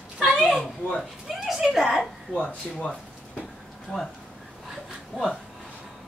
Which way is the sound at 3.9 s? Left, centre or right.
Left.